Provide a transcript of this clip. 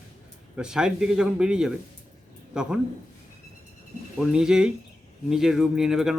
তো সাইড দিকে যখন বেরিয়ে যাবে তখন ও নিজেই নিজের রূপ নিয়ে নেবে, কারণ।